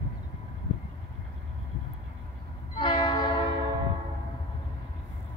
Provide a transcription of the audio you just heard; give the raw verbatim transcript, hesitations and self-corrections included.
(no speech)